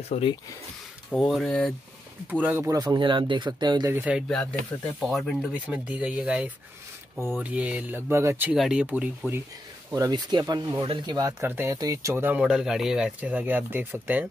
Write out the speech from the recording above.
Sorry. और पूरा का पूरा फंक्शन आप देख सकते हैं। इधर की साइड पे आप देख सकते हैं पावर विंडो भी इसमें दी गई है गाइस। और ये लगभग अच्छी गाड़ी है पूरी पूरी। और अब इसके अपन मॉडल की बात करते हैं तो ये 14 मॉडल गाड़ी है गाइस, जैसा कि आप देख सकते हैं।